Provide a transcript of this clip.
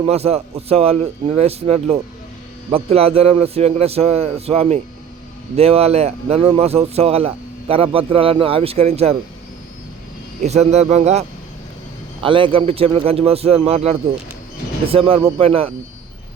మాస ఉత్సవాలు నిర్వహిస్తున్నట్లు భక్తుల ఆధ్వర్యంలో శ్రీ వెంకటేశ్వర స్వామి దేవాలయ ధనుర్మాస ఉత్సవాల కరపత్రాలను ఆవిష్కరించారు. ఈ సందర్భంగా ఆలయ కమిటీ చైర్మన్ కంచి మధుసూదన్ మాట్లాడుతూ డిసెంబర్ 30న.